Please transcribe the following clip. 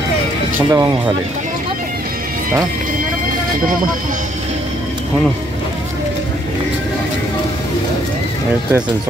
¿Dónde vamos a salir? ¿Ah? Bueno. Este es el